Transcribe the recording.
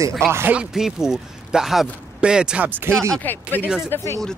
I hate people that have bare tabs. KD, No, okay, but this is the thing.